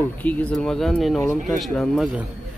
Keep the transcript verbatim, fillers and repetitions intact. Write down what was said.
Kiygizilmagan, linoleum tashlanmagan.